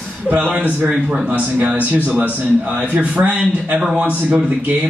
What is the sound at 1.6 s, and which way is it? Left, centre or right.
A man's voice, right.